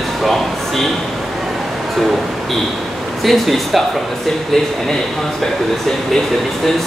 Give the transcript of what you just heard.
From C to E. Since we start from the same place and then it comes back to the same place, the distance